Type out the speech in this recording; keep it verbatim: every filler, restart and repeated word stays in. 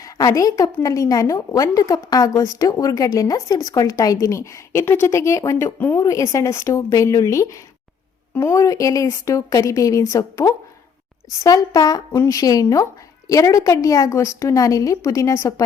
ಅದೇ ಕಪ್ನಲ್ಲಿ ನಾನು ಒಂದು ಕಪ್ ಆಗುವಷ್ಟು ಹುರ್ಗಡ್ಲೆನ ಸೇರಿಸ್ಕೊಳ್ತಾ ಇದ್ದೀನಿ. ಇದ್ರ ಜೊತೆಗೆ ಒಂದು ಮೂರು ಎಸಳಷ್ಟು ಬೆಳ್ಳುಳ್ಳಿ, ಮೂರು ಎಲೆಯಷ್ಟು ಕರಿಬೇವಿನ ಸೊಪ್ಪು, ಸ್ವಲ್ಪ ಹುಣಸೆಹಣ್ಣು, ಎರಡು ಕಡ್ಡಿ ಆಗುವಷ್ಟು ನಾನಿಲ್ಲಿ ಪುದೀನ ಸೊಪ್ಪನ್ನು.